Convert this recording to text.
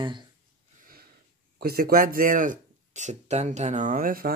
Queste qua 0,79 fa.